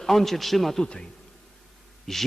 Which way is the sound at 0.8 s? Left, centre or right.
Centre.